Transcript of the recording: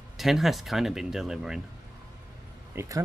Ten Hag's kind of been delivering. It kind